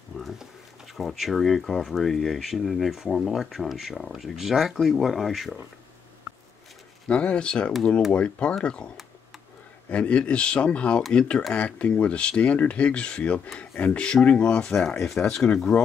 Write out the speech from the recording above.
Right? It's called Cherenkov radiation, and they form electron showers. Exactly what I showed. Now that's that little white particle. And it is somehow interacting with a standard Higgs field and shooting off that. If that's going to grow